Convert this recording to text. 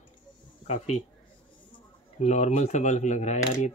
काफ़ी नॉर्मल सा बल्ब लग रहा है यार ये।